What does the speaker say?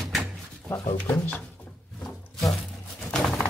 That opens. That.